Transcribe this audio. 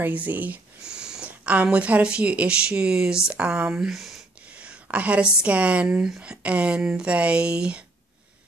Crazy. We've had a few issues. I had a scan and they